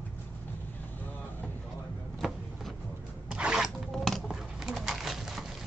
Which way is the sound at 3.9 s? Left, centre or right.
Centre.